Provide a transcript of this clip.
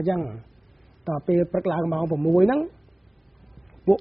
អញ្ចឹងតពេលព្រឹកឡើងម៉ោង6ហ្នឹង។